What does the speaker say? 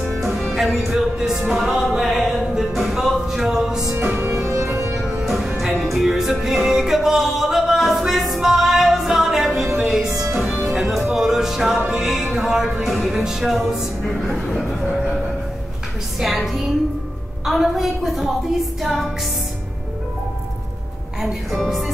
And we built this one on land that we both chose. And here's a pic of all of us with smiles on every face. And the photoshopping hardly even shows. We're standing on a lake with all these ducks. And who's this?